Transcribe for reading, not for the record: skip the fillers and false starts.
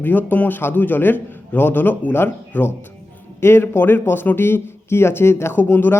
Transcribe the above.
বৃহত্তম স্বাদু জলের হ্রদ হলো উলার হ্রদ। এর পরের প্রশ্নটি কি আছে দেখো বন্ধুরা।